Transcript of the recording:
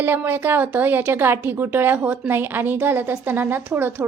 केल्यामुळे काय होतं, याच्या गाठी गुटळ्या होत नाही आणि घालत असताना ना थोडं थोडं.